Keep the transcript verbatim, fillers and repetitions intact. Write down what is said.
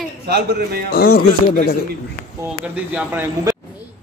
साल भर में हाँ, खुश रहो बेटा। वो कर दीजिए अपना मोबाइल।